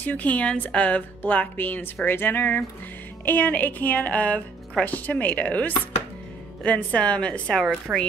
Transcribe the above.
2 cans of black beans for a dinner, and a can of crushed tomatoes. Then some sour cream.